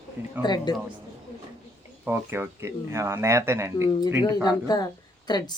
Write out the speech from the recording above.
Thread. Okay, నేతేనండి, print కాదు. ఇదంతా threads.